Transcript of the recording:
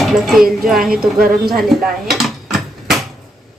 आपलं तेल जो आहे तो गरम झालेला आहे.